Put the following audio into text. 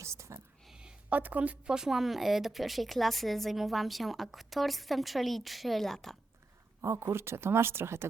Odkąd poszłam do pierwszej klasy, zajmowałam się aktorstwem, czyli 3 lata. O kurczę, to masz trochę tego.